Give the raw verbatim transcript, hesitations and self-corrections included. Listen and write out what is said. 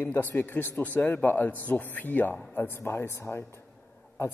Dass wir Christus selber als Sophia, als Weisheit, als